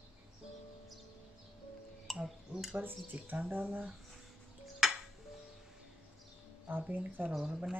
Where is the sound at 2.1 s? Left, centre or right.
Centre.